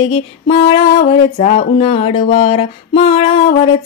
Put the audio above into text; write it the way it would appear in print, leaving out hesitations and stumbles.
गे, माळावरचा उन्हाळ वारा, माळावरचा.